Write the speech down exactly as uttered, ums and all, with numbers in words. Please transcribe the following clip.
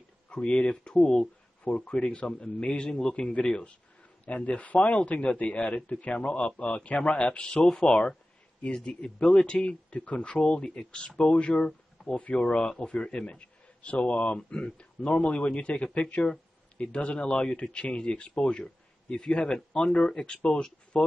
creative tool for creating some amazing looking videos. And the final thing that they added to Camera Up, uh, Camera app so far is the ability to control the exposure of your uh, of your image. So um, normally when you take a picture, it doesn't allow you to change the exposure. If you have an underexposed photo,